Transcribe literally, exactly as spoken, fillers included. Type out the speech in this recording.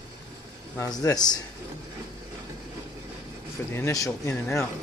How's this for the initial in and out?